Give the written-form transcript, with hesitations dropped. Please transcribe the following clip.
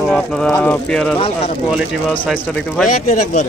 আপনারা পেয়ারার কোয়ালিটি বা সাইজটা দেখতে পাই। একবারে।